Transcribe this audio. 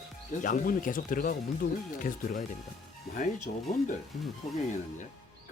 양분은 계속 들어가고 물도 계속 들어가야 됩니다. 많이 줘본들 토경에는.